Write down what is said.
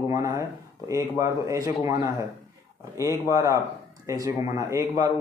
घुमाना है। तो एक बार तो ऐसे घुमाना है और एक बार आप ऐसे घुमाना, एक बार।